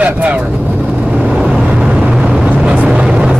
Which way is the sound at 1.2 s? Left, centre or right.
Centre.